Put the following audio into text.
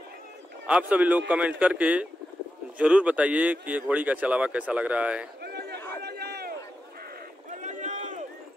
आप सभी लोग कमेंट करके जरूर बताइए कि ये घोड़ी का चलावा कैसा लग रहा है।